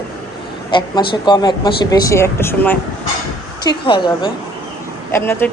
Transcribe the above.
এক মাসে কম এক মাসে বেশি, একটা সময় ঠিক হয়ে যাবে। এমনি তো।